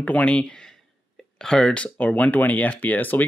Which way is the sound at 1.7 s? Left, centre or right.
Left.